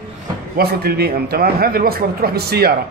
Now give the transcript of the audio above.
وصلة البي ام، تمام. هذه الوصلة بتروح بالسيارة.